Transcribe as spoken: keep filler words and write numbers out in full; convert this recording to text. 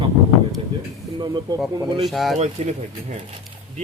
বলে এটাকে, কিন্তু আমরা পপকর্ন বলেই পপকর্নের স্বাদ। সবাই চিনে থাকি। হ্যাঁ।